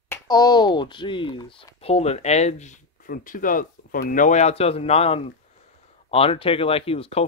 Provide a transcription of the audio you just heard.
Oh, jeez. Pulled an Edge from No Way Out 2009 on Undertaker like he was